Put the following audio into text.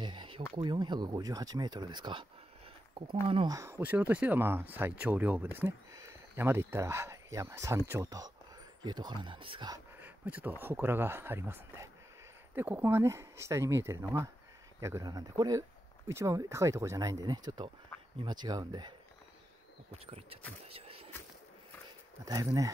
標高458メートルですか。ここがお城としてはまあ最頂稜部ですね。山で言ったら山頂というところなんですが、ちょっと祠がありますんで。で、ここがね、下に見えてるのが櫓なんで、これ一番高いところじゃないんでね、ちょっと見間違うんで、こっちから行っちゃっても大丈夫です。だいぶね、